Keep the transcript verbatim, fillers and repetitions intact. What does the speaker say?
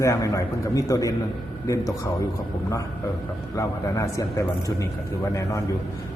แรงหน่อยๆเพิ่นก็มีตัวเด่นเด่นตกเขาอยู่ครับผมเนาะเออครับลาวพัฒนาเซียนไต้หวันชุดนี้ก็ถือว่าแน่นอนอยู่